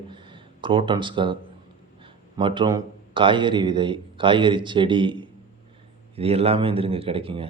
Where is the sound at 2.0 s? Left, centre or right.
Centre.